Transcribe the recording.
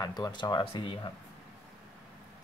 านตัวจอ LCD นะครับ